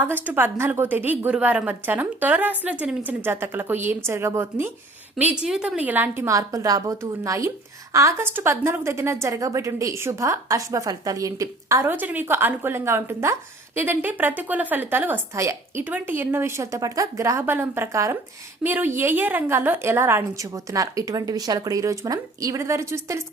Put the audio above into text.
August 14వ తేదీ గురువారం మధ్యాహ్నం తులరాశిలో జన్మించిన జాతకులకు ఏం జరగబోతుంది, మీ జీవితంలో ఎలాంటి మార్పులు రాబోతూ ఉన్నాయి, ఆగస్టు 14వ తేదీన జరగబోయేటువంటి శుభ అశుభ ఫలితాలు ఏంటి, ఆ రోజున మీకు అనుకూలంగా ఉంటుందా లేదంటే ప్రతికూల ఫలితాలు వస్తాయా, ఇటువంటి ఎన్నో విషయాలతో పాటుగా గ్రహ బలం ప్రకారం మీరు ఏ ఏ రంగాల్లో ఎలా రాణించబోతున్నారు, ఇటువంటి విషయాలు కూడా ఈ రోజు మనం ఈ వీడియో ద్వారా చూసి తెలుసుకో.